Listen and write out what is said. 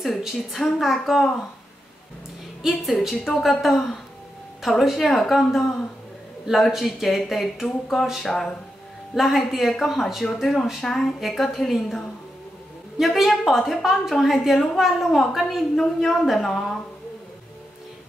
Txwm tsis txhawb nqa koj, ib txwm tsis tuaj koj tog, thaum lub sij hawm koj ntog, lawv tsis cev tes rub koj sawv, lawv hais tias koj ho tsis ua tib zoo saib es koj thiaj li ntog. Yog koj yeej pom thiab paub ntsoov hais tias lub vaj loog uas koj niaj hnub nyob ntawm no.